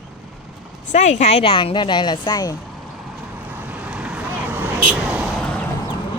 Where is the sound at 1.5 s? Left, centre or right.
Left.